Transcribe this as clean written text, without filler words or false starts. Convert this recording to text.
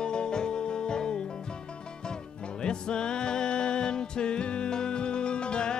Listen to that.